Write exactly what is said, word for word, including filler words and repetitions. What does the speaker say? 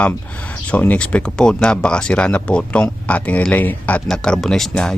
So in-expect ko po na baka sira na po itong ating relay at nag-carbonize na.